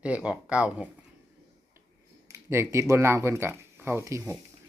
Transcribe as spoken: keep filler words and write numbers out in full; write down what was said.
เลขออกเก้าหก เลขติดบนล่างเพิ่นก็เข้าที่หก